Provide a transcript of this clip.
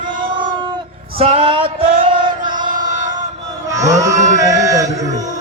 ست نام۔ گج کے جی، گج کے۔